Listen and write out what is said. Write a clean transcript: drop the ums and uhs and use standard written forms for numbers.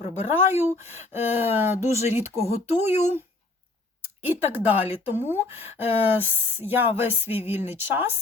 прибираю, дуже рідко готую і так далі. Тому я весь свій вільний час.